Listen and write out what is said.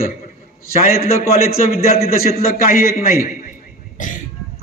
शाळेतलं, कॉलेजचं, विद्यार्थी दशेतलं काही एक नाही.